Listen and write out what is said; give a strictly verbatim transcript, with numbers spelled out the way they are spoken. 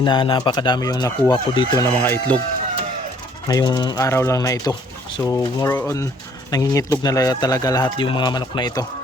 Na napakadami yung nakuha ko dito ng mga itlog ngayong araw lang na ito. So more on nangingitlog na talaga lahat yung mga manok na ito.